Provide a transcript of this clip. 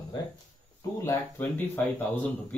ಅಂದ್ರೆ ₹2,25,000.